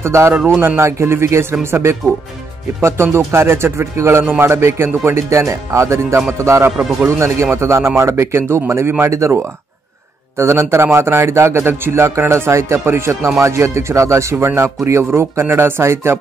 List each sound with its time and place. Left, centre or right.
0.0 s a man's voice: right
0.6 s speech: right
0.8 s a man's voice: right
3.3 s a man's voice: right
4.2 s a man's voice: right